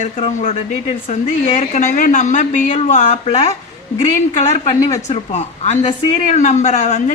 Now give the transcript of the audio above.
இருக்கிறவங்களோட டீட்டெயில்ஸ் வந்து ஏற்கனவே நம்ம பிஎல்ஓ ஆப்பில் க்ரீன் கலர் பண்ணி வச்சுருப்போம். அந்த சீரியல் நம்பரை வந்து.